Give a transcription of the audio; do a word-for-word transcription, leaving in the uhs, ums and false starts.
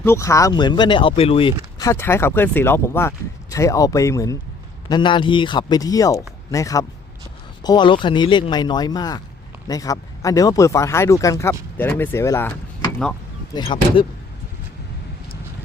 ลูกค้าเหมือนไม่ได้เอาไปลุย ถ้าใช้ขับเคลื่อนสี่ล้อผมว่าใช้เอาไปเหมือน นานๆทีขับไปเที่ยวนะครับ เพราะว่ารถคันนี้เลขไมล์น้อยมากนะครับอ่ะเดี๋ยวมาเปิดฝาท้ายดูกันครับจะได้ไม่เสียเวลาเนาะนี่ครับปึ๊บ